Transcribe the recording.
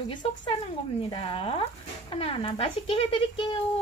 여기 속 사는 겁니다. 하나하나 맛있게 해드릴게요.